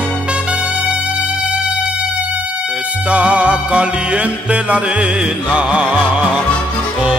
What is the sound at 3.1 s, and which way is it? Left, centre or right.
Music, right.